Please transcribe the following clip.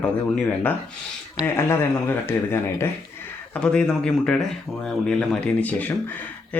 അത് ഉണ്ണി വേണ്ട, അല്ലാതെയാണ് നമുക്ക് കട്ട് ചെയ്തെടുക്കാനായിട്ട്. അപ്പോൾ അത് നമുക്ക് ഈ മുട്ടയുടെ ഉണ്ണിയെല്ലാം മാറ്റിയതിന് ശേഷം.